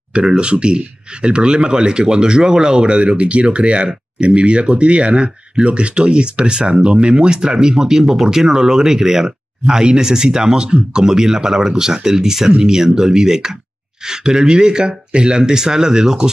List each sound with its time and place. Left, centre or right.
0.1 s speech: right